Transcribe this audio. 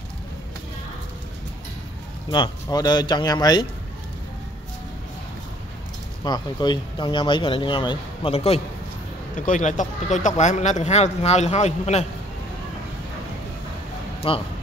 ណោះ order ចង់ញ៉ាំអីមកអង្គុយចង់ញ៉ាំអីគាត់ចង់ញ៉ាំអីមកអង្គុយអង្គុយកន្លែងតុកអង្គុយតុកឡើយមិនណាទាំងហាលហើយហើយមកណាមក។